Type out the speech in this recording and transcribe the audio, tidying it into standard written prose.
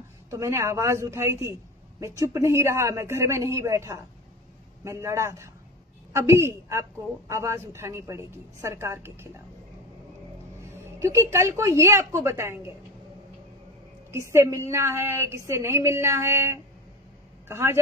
तो मैंने आवाज उठाई थी, मैं चुप नहीं रहा, मैं घर में नहीं बैठा, मैं लड़ा था। अभी आपको आवाज उठानी पड़ेगी सरकार के खिलाफ, क्योंकि कल को ये आपको बताएंगे किससे मिलना है, किससे नहीं मिलना है, कहां।